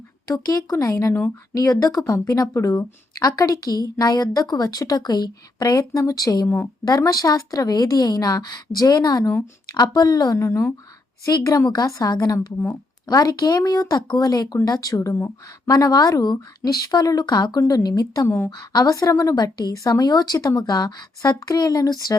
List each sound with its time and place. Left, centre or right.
0.3 s speech: left
9.7 s a woman's voice: left
10.3 s speech: left
11.3 s a woman's voice: left
17.6 s speech: left
18.3 s a woman's voice: left
18.5 s a woman's voice: left
18.9 s speech: left
19.4 s a woman's voice: left
21.2 s speech: left